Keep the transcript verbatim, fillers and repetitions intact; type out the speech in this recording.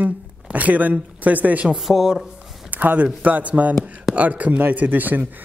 أخيرا PlayStation أربعة، هذا ال Batman Arkham Knight Edition.